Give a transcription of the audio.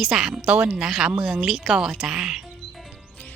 3 ต้นนะคะ เมืองลิกอจ้า